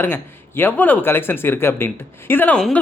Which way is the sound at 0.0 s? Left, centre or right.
Left.